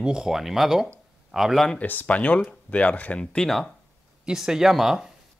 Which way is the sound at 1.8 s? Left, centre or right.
Left.